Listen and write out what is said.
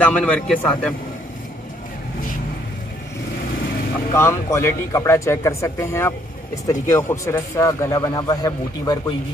दामन वर्क के साथ है। अब काम क्वालिटी कपड़ा चेक कर सकते हैं आप। इस तरीके का खूबसूरत सा गला बना हुआ है, बूटी वर्क हुई।